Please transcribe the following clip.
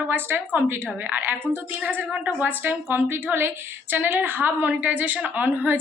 Watch time complete হবে। আর এখন তো 3000 ঘন্টা watch time complete হলেই চ্যানেলের hub monetization on হয়ে।